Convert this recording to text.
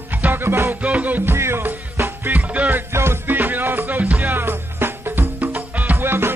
Talking about Go-Go Kill, Big Dirt, Joe Steven, also Sean. Whoever.